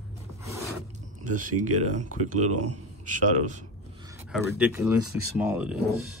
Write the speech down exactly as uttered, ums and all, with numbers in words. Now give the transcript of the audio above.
Just so you get a quick little shot of how ridiculously small it is.